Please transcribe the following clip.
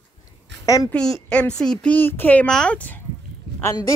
MCP came out, and